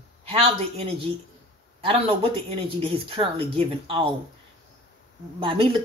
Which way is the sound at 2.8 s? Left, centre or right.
Right.